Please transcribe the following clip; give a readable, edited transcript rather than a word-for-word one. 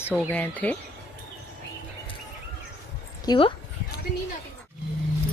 सो गए थे। কি গো?